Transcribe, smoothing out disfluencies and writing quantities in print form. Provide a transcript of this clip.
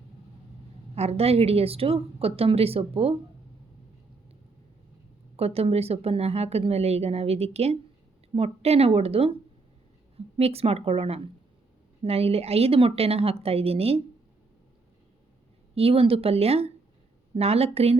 ಅರ್ಧ ಹಿಡಿಯಷ್ಟು ಕೊತ್ತಂಬರಿ ಸೊಪ್ಪು. ಕೊತ್ತಂಬರಿ ಸೊಪ್ಪನ್ನು ಹಾಕಿದ್ಮೇಲೆ ಈಗ ನಾವು ಇದಕ್ಕೆ ಮೊಟ್ಟೆನ ಒಡೆದು ಮಿಕ್ಸ್ ಮಾಡ್ಕೊಳ್ಳೋಣ. ನಾನಿಲ್ಲಿ 5 ಮೊಟ್ಟೆನ ಹಾಕ್ತಾಯಿದ್ದೀನಿ. ಈ ಒಂದು ಪಲ್ಯ 4ರಿಂದ